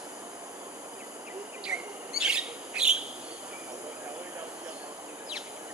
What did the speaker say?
(no speech)